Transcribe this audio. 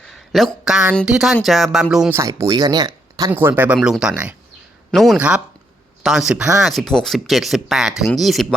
แล้วการที่ท่านจะบำรุงใส่ปุ๋ยกันเนี่ย ท่านควรไปบำรุงตอนไหน นู่นครับ ตอน 15 16 17 18 ถึง 20